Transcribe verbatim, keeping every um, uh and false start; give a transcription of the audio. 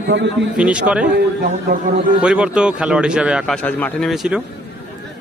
Finish করে। পরিবর্ত খেলোয়াড় হিসাবে আকাশ আজ মাঠে নেমেছিল।